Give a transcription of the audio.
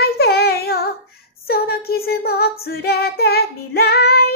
でよ。その傷も連れて未来。